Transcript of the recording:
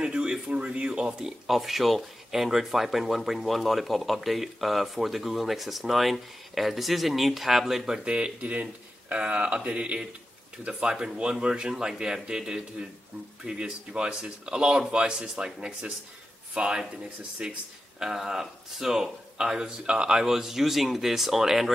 To do a full review of the official Android 5.1.1 Lollipop update for the Google Nexus 9. This is a new tablet, but they didn't update it to the 5.1 version like they have did it to previous devices. A lot of devices like Nexus 5, the Nexus 6. So I was using this on Android.